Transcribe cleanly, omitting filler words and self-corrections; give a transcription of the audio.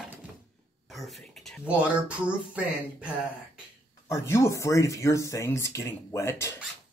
Perfect. Waterproof fanny pack. Are you afraid of your things getting wet?